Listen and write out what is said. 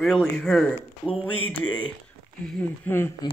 Really hurt. Luigi.